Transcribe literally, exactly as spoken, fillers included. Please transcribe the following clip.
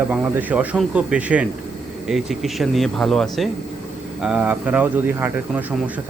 বাংলাদেশে অসংখ্য পেশেন্ট এই চিকিৎসা নিয়ে ভালো আছে। আপনারাও যদি হার্টের কোনো সমস্যা।